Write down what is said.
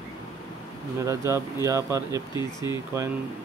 मेरा जब यहाँ पर FTC coin.